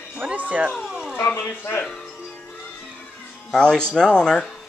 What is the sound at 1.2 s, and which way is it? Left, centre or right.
Speech, left.